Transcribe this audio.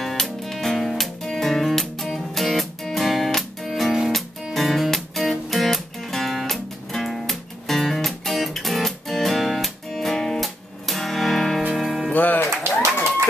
Ouais.